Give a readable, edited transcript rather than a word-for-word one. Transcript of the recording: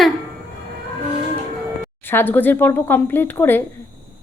সাজগোজের পর্ব কমপ্লিট করে।